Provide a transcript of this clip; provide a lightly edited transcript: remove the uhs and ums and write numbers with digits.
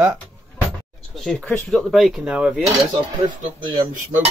So you've crisped up the bacon now, have you? Yes, I've crisped up the smoked.